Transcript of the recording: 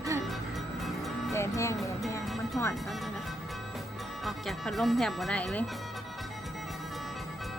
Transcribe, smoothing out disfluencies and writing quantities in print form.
แดดแฮง แดดแฮง มันฮ้อนตอนนี้นะ ออกจากพัดลมแทบบ่ได้เลย